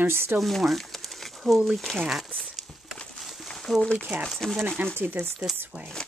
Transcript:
There's still more. Holy cats. Holy cats. I'm going to empty this this way.